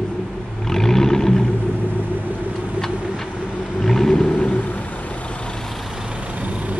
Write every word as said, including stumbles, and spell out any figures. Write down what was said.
(no speech)